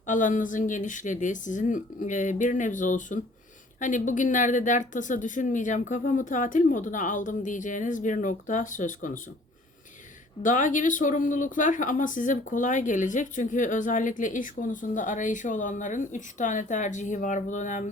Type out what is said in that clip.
Alanınızın genişlediği, sizin bir nebze olsun, hani bugünlerde dert tasa düşünmeyeceğim, kafamı tatil moduna aldım diyeceğiniz bir nokta söz konusu. Dağ gibi sorumluluklar ama size kolay gelecek. Çünkü özellikle iş konusunda arayışı olanların 3 tane tercihi var bu dönemde.